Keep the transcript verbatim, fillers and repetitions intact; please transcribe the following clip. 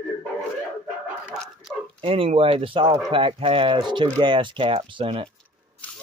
Anyway, the soft pack has two gas caps in it.